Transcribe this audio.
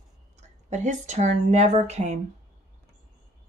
But his turn never came.